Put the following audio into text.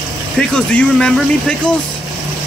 Pickles, do you remember me, Pickles?